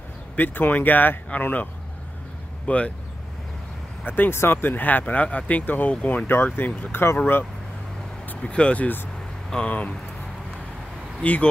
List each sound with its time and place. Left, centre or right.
0.4 s speech: left
4.0 s speech: left
8.4 s speech: left
11.2 s speech: left